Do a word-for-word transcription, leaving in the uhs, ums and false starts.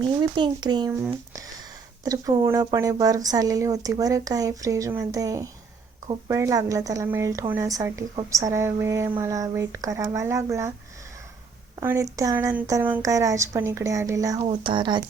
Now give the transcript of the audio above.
मी whipping cream. तर पूर्णपणे बर्फ झालेली होती बरं काय फ्रीजमध्ये. खूप वेळ लागला त्याला मेल्ट होण्यासाठी, खूप सारा वेळ मला वेट करावा लागला. आणि त्यानंतर मग काय, राज पण इकडे आलेला होता. राज.